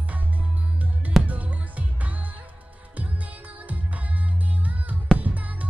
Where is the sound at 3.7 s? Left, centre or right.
Right.